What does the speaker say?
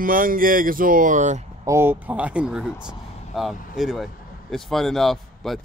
Humungousaur old pine roots. Anyway, it's fun enough, but